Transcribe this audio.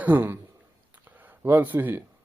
Ланцюги.